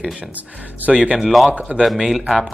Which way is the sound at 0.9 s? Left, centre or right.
Right.